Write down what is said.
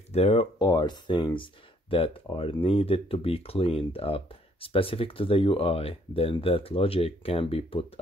There are things that are needed to be cleaned up specific to the UI, then that logic can be put